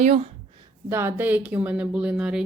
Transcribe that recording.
Да, деякі у мене були на.